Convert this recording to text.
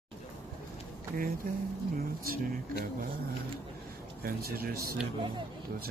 그대 놓칠까봐 편지를 쓰고 또.